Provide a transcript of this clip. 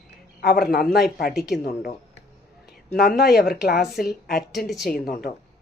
അവർ നന്നായി പഠിക്കുന്നുണ്ടോ? നന്നായി അവർ ക്ലാസ്സിൽ അറ്റൻഡ് ചെയ്യുന്നുണ്ടോ?